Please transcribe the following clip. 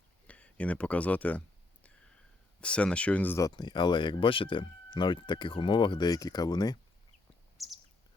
І не показати все, на що він здатний. Але, як бачите, навіть в таких умовах деякі кавуни.